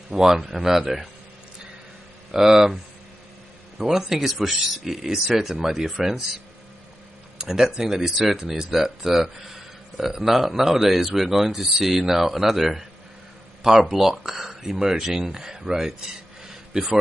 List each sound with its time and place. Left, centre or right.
0.1 s speech: centre
2.3 s speech: centre
3.9 s speech: centre
7.3 s speech: centre
13.8 s a man's voice: centre